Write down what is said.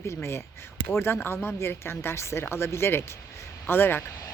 Bilmeye, oradan almam gereken dersleri alarak.